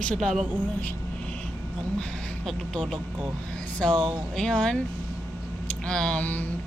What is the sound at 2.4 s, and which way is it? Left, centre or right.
Speech, centre.